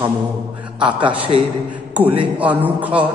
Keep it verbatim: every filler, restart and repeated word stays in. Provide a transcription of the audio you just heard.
আকাশের কোলে অনুক্ষণ।